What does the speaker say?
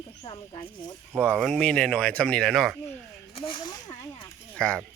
ก็ซ้ำกันหมด บ่มันมีน้อยๆส่ำนี่แหละเนาะ นี่มันก็มันหายากเนี่ย ครับ